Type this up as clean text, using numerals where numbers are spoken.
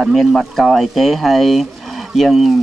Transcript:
អត់មានមាត់កអីទេហើយយើង។